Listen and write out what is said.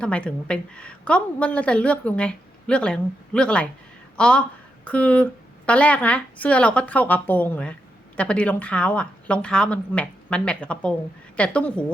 ทำไมถึงเป็น ก็มันเราจะเลือกยังไง เลือกอะไรเลือกอะไร อ๋อ คือตอนแรกนะ เสื้อเราก็เข้ากระโปรงนะแต่พอดีรองเท้าอ่ะรองเท้ามัน match กับกระโปรง แต่ตุ้มหู